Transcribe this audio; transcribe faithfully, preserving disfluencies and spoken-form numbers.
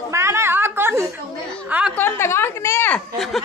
បានហើយអរគុណអរគុណទាំងអស់គ្នា។